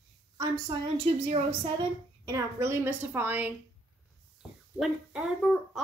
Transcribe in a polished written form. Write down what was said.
I'm CyanTube07, and I'm really mystifying. Whenever